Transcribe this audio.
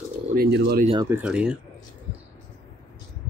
Ranger वाले जहाँ पे खड़े हैं।